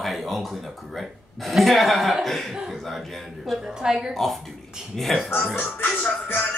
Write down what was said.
Have your own cleanup crew, right? Because our janitors with a tiger off duty. Yeah, for real.